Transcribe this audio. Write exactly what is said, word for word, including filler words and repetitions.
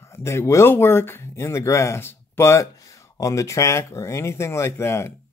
They will work in the grass, but on the track or anything like that,